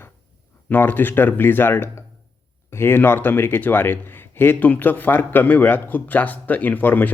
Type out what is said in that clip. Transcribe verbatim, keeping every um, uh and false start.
North Easter ब्लिझार्ड हे north अमेरिकेचे वारे आहेत. हे तुमचं फार कमी वेळात खूप जास्त इन्फॉर्मेशन.